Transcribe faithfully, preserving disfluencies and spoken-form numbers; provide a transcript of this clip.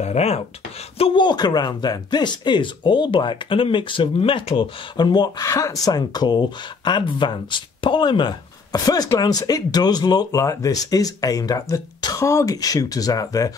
That out. The walk around then. This is all black and a mix of metal and what Hatsan call advanced polymer. At first glance, it does look like this is aimed at the target shooters out there.